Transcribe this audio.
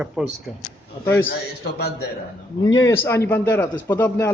Polska. A to jest, Jest to Bandera. No. Nie jest ani Bandera, to jest podobne, ale.